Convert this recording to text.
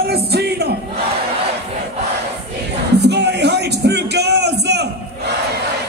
Palästina! Freiheit für Gaza!